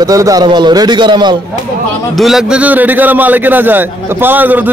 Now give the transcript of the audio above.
তাহলে তো আরো ভালো। রেডি করা মাল 2 লাখ দিয়ে যদি রেডি করা মাল কেনা যায় তো পালার করে।